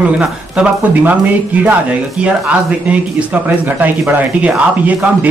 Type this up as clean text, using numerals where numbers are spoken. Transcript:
लोगे ना, तब आपको दिमाग में एक कीड़ा आ जाएगा कि यार आज देखते हैं कि इसका प्राइस घटा है कि बढ़ा है, ठीक है। आप ये काम